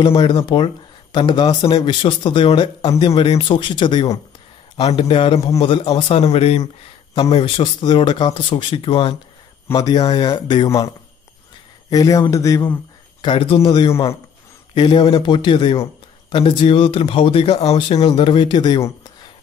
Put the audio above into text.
അനുകൂലമായിരുന്നപ്പോൾ തന്റെ ദാസനെ വിശ്വസ്തയോടെ അന്ത്യം വരെയും സൂക്ഷിച്ച ദൈവം ആണ്ടിന്റെ ആരംഭം മുതൽ അവസാനം വരെയും നമ്മെ വിശ്വസ്തയോടെ കാത്തു സൂക്ഷിക്കുവാൻ മതിയായ ദൈവമാണ്. ഏലിയാവിന്റെ ദൈവം കരുതുന്ന ദൈവമാണ്. ഏലിയാവിനെ പോറ്റിയ ദൈവം, തന്റെ ജീവിതത്തിൽ ഭൗതിക ആവശ്യങ്ങൾ നിറവേറ്റിയ ദൈവം.